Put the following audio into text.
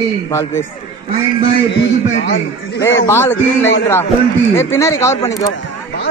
Ball please. Point by Pudupettai. டேய் பால் green லைன்டா. டேய் பின்னாடி கவர் பண்ணிக்கோ.